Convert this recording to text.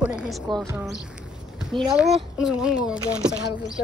Putting his gloves on. Need another one? I'm gonna go one so I have a good.